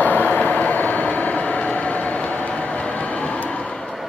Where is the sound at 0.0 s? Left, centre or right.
Left.